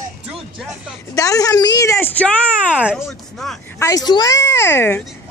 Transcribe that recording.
Dude, Jazz, stop. That's not me, that's Josh. No, it's not. I swear.